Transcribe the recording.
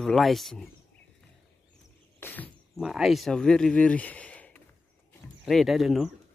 Lice in it. My eyes are very, very red. I don't know.